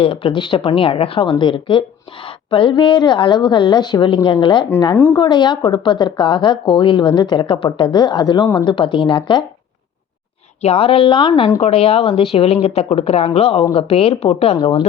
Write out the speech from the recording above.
பிரதிஷ்டை பண்ணி அழகாக வந்து இருக்குது. பல்வேறு அளவுகளில் சிவலிங்கங்களை நன்கொடையாக கொடுப்பதற்காக கோயில் வந்து திறக்கப்பட்டது. அதிலும் வந்து பார்த்திங்கனாக்க யாரெல்லாம் நன்கொடையாக வந்து சிவலிங்கத்தை கொடுக்குறாங்களோ அவங்க பேர் போட்டு அங்கே வந்து.